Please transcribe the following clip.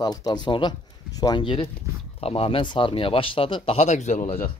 Aldıktan sonra şu an geri tamamen sarmaya başladı. Daha da güzel olacak.